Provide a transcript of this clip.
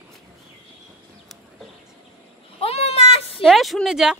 ও মাসি। এ শুনে যা।